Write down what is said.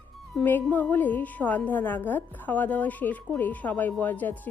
মেঘমহলে সন্ধ্যা নাগাদ খাওয়া দাওয়া শেষ করে সবাই বরযাত্রী।